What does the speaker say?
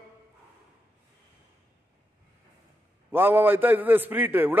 வா வா வா, இதான் இதுதான் ஸ்பிரிட்டு.